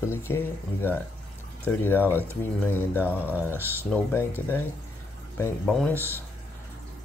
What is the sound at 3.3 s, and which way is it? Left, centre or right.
Speech, centre.